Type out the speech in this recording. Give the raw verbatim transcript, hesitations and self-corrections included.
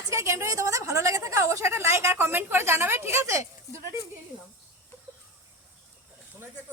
আজকে গেমটা যদি তোমাদের ভালো লাগে থাকে, অবশ্যই একটা লাইক আর কমেন্ট করে জানাবে, ঠিক আছে? দুটো টিম দিয়ে নিলাম।